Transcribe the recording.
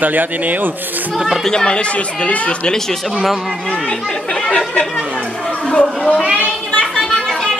Kita lihat ini, sepertinya malicious, delicious, delicious.